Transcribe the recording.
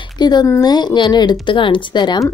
ഇതൊന്ന് ഞാൻ എടുത്ത് കാണിച്ചു തരാം.